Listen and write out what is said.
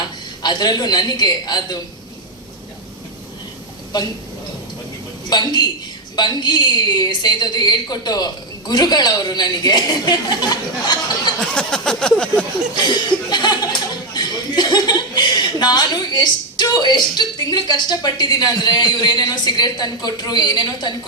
ಅದರಲ್ಲೂ ನನಗೆ ಅದು ಭಂಗಿ ಸೇದೋದು ಹೇಳ್ಕೊಟ್ಟು ಗುರುಗಳವರು ನನಗೆ. ನಾನು ಎಷ್ಟು ಎಷ್ಟು ತಿಂಗಳು ಕಷ್ಟಪಟ್ಟಿದ್ದೀನಿ ಅಂದ್ರೆ, ಇವ್ರು ಏನೇನೋ ಸಿಗರೇಟ್ ತಂದ್ಕೊಟ್ರು, ಏನೇನೋ ತಂದ್ಕೊಟ್ರು.